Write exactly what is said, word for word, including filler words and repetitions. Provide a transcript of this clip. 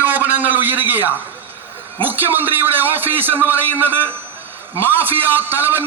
ആരോപണങ്ങൾ ഉയരുകയാണ്. മുഖ്യമന്ത്രിയുടെ ഓഫീസ് എന്ന് പറയുന്നത് മാഫിയ തലവൻ.